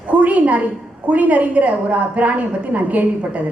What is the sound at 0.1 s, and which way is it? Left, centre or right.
A woman's voice, right.